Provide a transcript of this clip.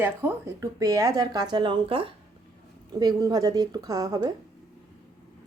দেখো একটু পেঁয়াজ আর কাঁচা লঙ্কা বেগুন ভাজা দিয়ে একটু খাওয়া হবে।